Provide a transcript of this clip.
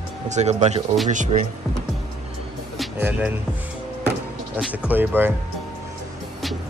Looks like a bunch of overspray. And then that's the clay bar.